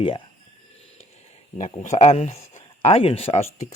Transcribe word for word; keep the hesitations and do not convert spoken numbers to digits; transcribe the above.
Na kung saan ayon sa Aztec.